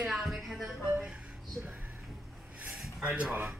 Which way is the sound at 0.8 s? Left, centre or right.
Centre.